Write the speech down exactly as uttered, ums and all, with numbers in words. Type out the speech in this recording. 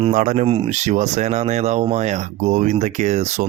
നടനും ശിവസേനാ നേതാവുമായ ഗോവിന്ദയ്ക്ക്.